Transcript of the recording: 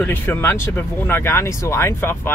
Natürlich für manche Bewohner gar nicht so einfach, weil